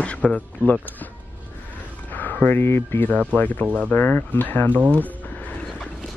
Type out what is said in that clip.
But it looks pretty beat up, like the leather on the handles.